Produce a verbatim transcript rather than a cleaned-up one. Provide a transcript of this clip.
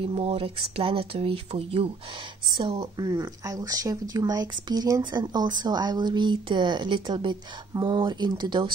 More explanatory for you. So um, I will share with you my experience, and also I will read a little bit more into those.